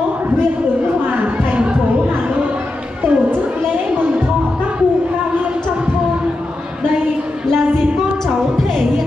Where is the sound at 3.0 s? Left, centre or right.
Right.